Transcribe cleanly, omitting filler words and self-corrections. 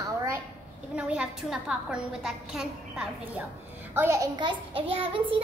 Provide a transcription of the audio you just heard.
Alright? Even though we have tuna popcorn with that Ken video. Oh yeah, and guys, if you haven't seen